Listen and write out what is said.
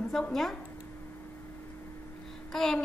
Ứng dụng nhé. Các em.